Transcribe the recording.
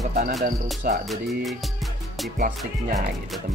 Ke tanah dan rusak, jadi di plastiknya gitu teman.